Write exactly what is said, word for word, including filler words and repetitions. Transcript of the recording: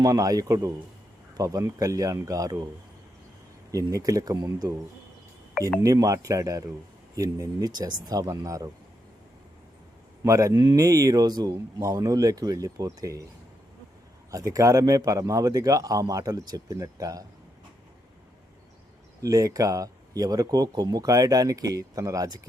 నాయకుడు పవన్ కళ్యాణ్ గారు ఎన్నికలకు ముందు ఎన్ని మాట్లాడారు, ఎన్నెన్ని చేస్తామన్నారు. మరన్నీ ఈరోజు మౌనంలోకి వెళ్ళిపోతే అధికారమే పరమావధిగా ఆ మాటలు చెప్పినట్ట, లేక ఎవరికో కొమ్ము కాయడానికి తన రాజకీయ.